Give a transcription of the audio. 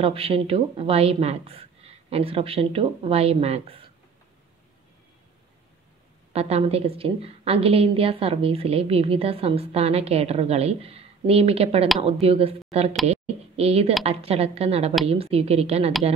Option 2 WiMAX. Answer option 2 WiMAX. 10-ാമത്തെ question, അഖിലേന്ത്യാ സർവീസിലെ വിവിധ സംസ്ഥാന കേഡറുകളിൽ നിയമിക്കപ്പെടുന്ന ഉദ്യോഗസ്ഥർക്കെതിരെ ഏത് അച്ചടക്ക നടപടിയും സ്വീകരിക്കാൻ അധികാരം.